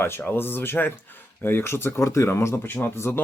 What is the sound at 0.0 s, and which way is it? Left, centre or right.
Speech, left.